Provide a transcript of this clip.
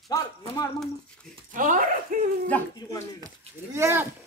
মার মার মার। যা। 2-1।